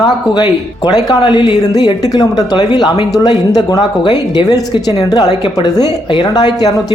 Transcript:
குகை கொடைக்கானலில் இருந்து 8 கிலோமீட்டர் தொலைவில் அமைந்துள்ள இந்த குணா குகை டெவில்ஸ் கிச்சன் என்று அழைக்கப்படுது. 2200.